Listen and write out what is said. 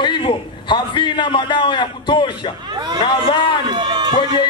Hivyo havina madawa ya kutosha. Nadhani kwenye